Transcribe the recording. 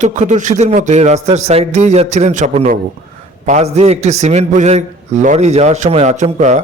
প্রত্যক্ষদর্শীদের মতে রাস্তার সাইড দিয়েই যাচ্ছিলেন স্বপনবাবু। পাশ দিয়ে একটি সিমেন্ট বোঝাই লরি যাওয়ার সময় আচমকা